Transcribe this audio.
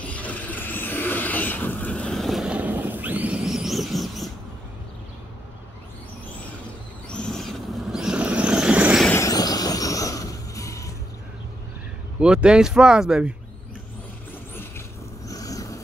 Well, things flies, baby.